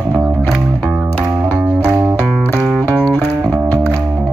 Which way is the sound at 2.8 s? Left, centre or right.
Left.